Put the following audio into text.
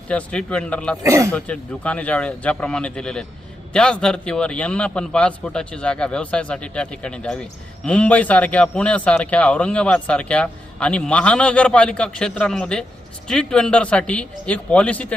त्या स्ट्रीट वेंडरला छोटे छोटे दुकाने ज्याप्रमाणे दिलेले आहेत, त्याच धर्तीवर यांना पण 5 फुटाची जागा व्यवसायासाठी त्या ठिकाणी द्यावी. मुंबईसारख्या, पुण्यासारख्या, औरंगाबादसारख्या आणि महानगरपालिका क्षेत्रांमध्ये स्ट्रीट वेंडरसाठी एक पॉलिसी.